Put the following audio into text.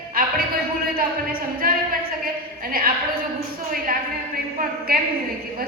આપણી કોઈ ભૂલ હોય તો આપણને સમજાવી પણ શકે અને આપણો જો ગુસ્સો હોય, લાગણી, પ્રેમ પણ કેમ નહીં હોય કે બસ.